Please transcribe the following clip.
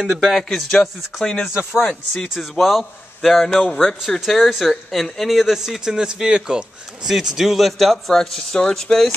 And the back is just as clean as the front seats as well. There are no rips or tears in any of the seats in this vehicle. Seats do lift up for extra storage space.